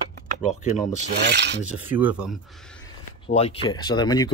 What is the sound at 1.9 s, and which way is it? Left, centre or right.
Speech, centre.